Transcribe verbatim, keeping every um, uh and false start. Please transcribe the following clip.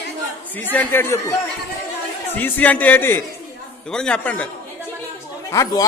CC అంటే ఏంటి చెప్పు. సీసీ అంటే ఏంటి వివరం చెప్పండి. ఆ.